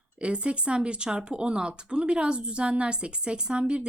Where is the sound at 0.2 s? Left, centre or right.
Right.